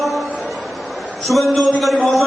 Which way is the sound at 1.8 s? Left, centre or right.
Centre.